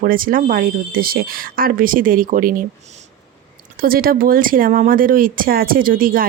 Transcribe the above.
পড়েছিলাম বাড়ির উদ্দেশ্যে, আর বেশি দেরি করিনি। তো যেটা বলছিলাম, আমাদেরও ইচ্ছে আছে যদি গাড়ি।